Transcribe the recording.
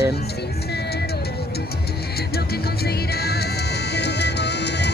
Lo que conseguirás.